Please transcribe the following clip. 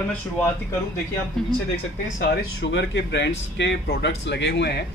मैं शुरुआत ही करूं, देखिए आप पीछे देख सकते हैं सारे शुगर के ब्रांड्स के प्रोडक्ट्स लगे हुए हैं।